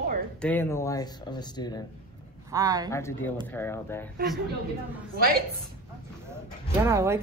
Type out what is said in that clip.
Day in the life of a student. Hi. I have to deal with her all day. What? Then I like.